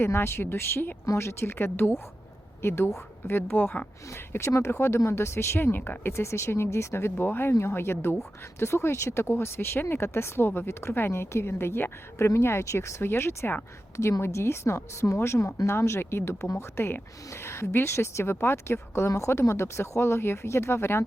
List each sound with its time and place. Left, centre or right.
0.0 s speech: left
1.0 s speech: left
4.3 s speech: left